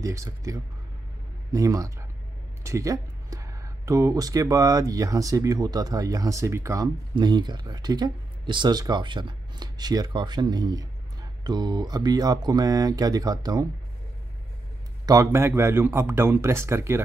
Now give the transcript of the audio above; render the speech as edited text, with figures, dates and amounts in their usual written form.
देख सकते हो, नहीं मान रहा, ठीक है। तो उसके बाद यहाँ से भी होता था, यहाँ से भी काम नहीं कर रहा है, ठीक है। ये सर्च का ऑप्शन है, शेयर का ऑप्शन नहीं है। तो अभी आपको मैं क्या दिखाता हूँ, talk back volume up down press करके।